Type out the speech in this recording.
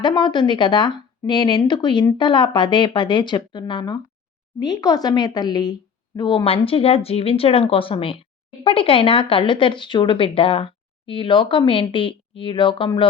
అర్థమవుతుంది కదా నేనెందుకు ఇంతలా పదే పదే చెప్తున్నానో? నీకోసమే తల్లి, నువ్వు మంచిగా జీవించడం కోసమే. ఇప్పటికైనా కళ్ళు తెరిచి చూడు బిడ్డ. ఈ లోకం ఏంటి, ఈ లోకంలో.